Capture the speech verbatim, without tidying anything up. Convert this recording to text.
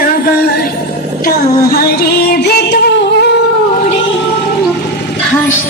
আবার তাহারে ভেতরে। ভাস।